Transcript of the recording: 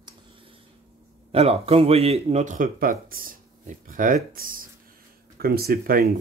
Alors, comme vous voyez, notre pâte est prête. Comme c'est pas une